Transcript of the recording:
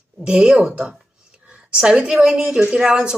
ध्येय होतं. सावित्रीबाईंनी ज्योतिरावांसोबत.